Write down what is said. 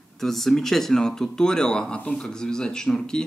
Этого замечательного туториала о том, как завязать шнурки.